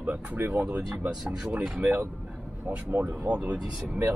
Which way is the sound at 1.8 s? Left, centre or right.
Right.